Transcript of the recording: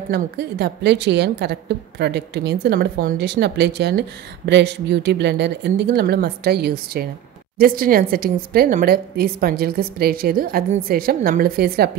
നമുക്ക് ഇത് അപ്ലൈ ചെയ്യാൻ correct product means നമ്മുടെ ഫൗണ്ടേഷൻ അപ്ലൈ ചെയ്യാൻ brush, beauty blender എന്തെങ്കിലും നമ്മൾ മസ്റ്റായി യൂസ് ചെയ്യണം. ജസ്റ്റ് ഞാൻ സെറ്റിംഗ് സ്പ്രേ നമ്മുടെ ഈ സ്പഞ്ചിലേക്ക് സ്പ്രേ ചെയ്തു. അതിനുശേഷം നമ്മൾ ഫേസിൽ അപ്ലൈ